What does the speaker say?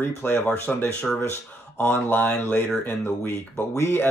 Replay of our Sunday service online later in the week. But we